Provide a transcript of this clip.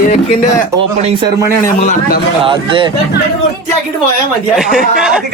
കേക്കിന്റെ ഓപ്പണിംഗ് സെറമണിയാണ് നമ്മൾ നടത്താൻ പോകുന്നത്. അതെ. വൃത്തിയാക്കിട്ട് പോയാ മതിയാ.